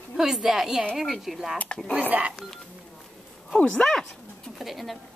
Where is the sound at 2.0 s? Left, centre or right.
Right.